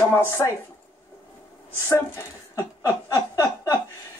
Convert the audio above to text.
Come out safely. Simple.